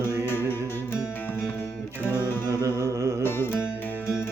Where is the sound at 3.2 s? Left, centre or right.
Left.